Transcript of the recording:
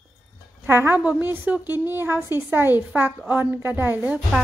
ถ้าเฮาบ่มีซูกินี่ เฮาสิใช้ฟักอ่อนก็ได้ หรือฟั